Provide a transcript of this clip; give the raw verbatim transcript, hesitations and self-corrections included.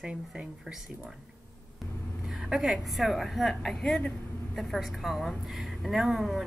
Same thing for C one. Okay, so I, I hid the first column, and now I want